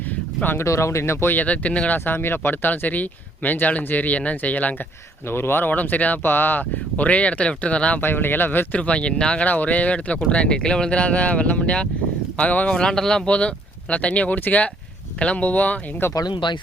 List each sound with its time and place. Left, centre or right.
0.6 s speech: left
1.3 s speech: left
2.0 s speech: left
5.3 s speech: left
8.0 s speech: left
8.8 s speech: left
12.6 s speech: centre; by 15.8 s left
16.0 s speech: left